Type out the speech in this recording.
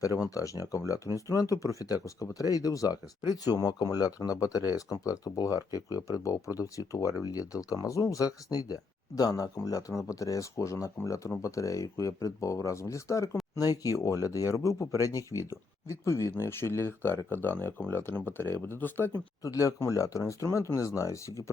Перевантаження акумулятора інструменту профітековська батарея йде в захист. При цьому акумуляторна батарея з комплекту болгарки, яку я придбав у продавців товарів Lidl та Amazon, в захист не йде. Дана акумуляторна батарея схожа на акумуляторну батарею, яку я придбав разом з ліхтариком, на які огляди я робив у попередніх відео. Відповідно, якщо для ліхтарика даної акумуляторної батареї буде достатньо, то для акумулятора інструменту не знаю, скільки.